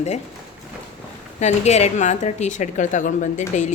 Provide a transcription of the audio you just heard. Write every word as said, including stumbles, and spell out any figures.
ನನಗೆ ಎರಡು ಮಾತ್ರ ಟೀ ಶರ್ಟ್ಗಳು ತಗೊಂಡು ಬಂದೆ ಡೈಲಿ.